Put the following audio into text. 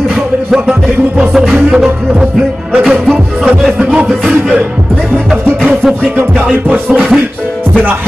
Forme et les voix d'un récompense en vue. Pendant que les remplés, un docteur, ça reste des mauvaises idées. Les pétages de plomb sont fréquents car les poches sont vides. C'est la.